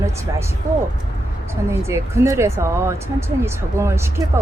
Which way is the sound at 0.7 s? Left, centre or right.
Right.